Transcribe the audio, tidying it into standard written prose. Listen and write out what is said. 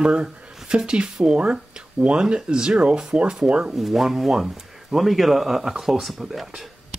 Number 54104411. Let me get a close-up of that.